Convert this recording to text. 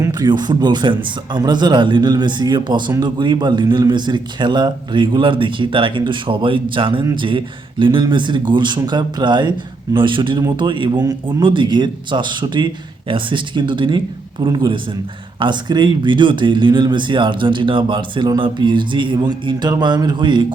প্রিয় football fans, আমরা যারা লিওনেল মেসিকে পছন্দ করি বা লিওনেল মেসির খেলা রেগুলার দেখি, তারা কিন্তু সবাই জানেন যে লিওনেল মেসির গোল সংখ্যা প্রায় 900টির মতো এবং অন্যদিকে 400টি অ্যাসিস্ট কিন্তু তিনি পূরণ করেছেন। আজকের এই ভিডিওতে Lionel Messi Argentina, Barcelona, PSG এবং ইন্টার মায়ামির হয়ে